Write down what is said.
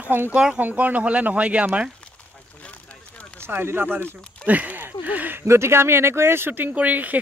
শংকৰ, শংকৰ নহ'লে নহয়গে আমাৰ। গতিকে আমি এনেকৈয়ে শ্বুটিং কৰি শেষ।